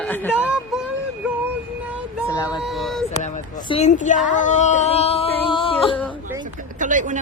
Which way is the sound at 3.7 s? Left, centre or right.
Centre.